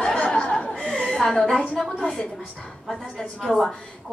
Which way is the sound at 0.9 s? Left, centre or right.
Centre.